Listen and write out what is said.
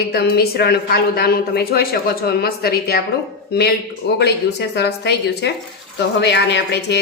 એકદમ મિશ્રણ ફાલુદાનું તમે જોઈ શકો છો, મસ્ત રીતે આપણું મેલ્ટ ઓગળી ગયું છે, સરસ થઈ ગયું છે. તો હવે આને આપણે જે